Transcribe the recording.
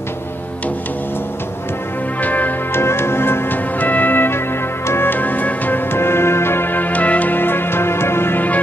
(no speech)